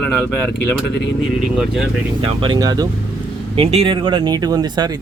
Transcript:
46 kilometre తిరిగింది. Reading original, reading tampering కాదు. Interior కూడా నీట్గా ఉంది సార్.